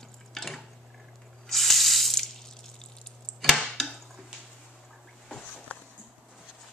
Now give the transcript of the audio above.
(no speech)